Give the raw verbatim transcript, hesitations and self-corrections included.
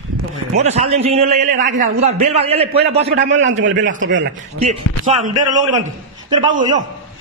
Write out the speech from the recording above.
म त सालिदिन्छु यिनीहरूलाई, यसले राखिरहेको उता बेलबास, यसले पहिला बसेको ठाउँमा लान्छु मैले बेलबास। तपाईँहरूलाई के सर मेरो लोग्ने भन्छु, तेरो बाबु हो यो।